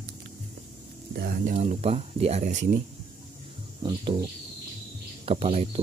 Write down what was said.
Dan jangan lupa di area sini untuk kepala itu.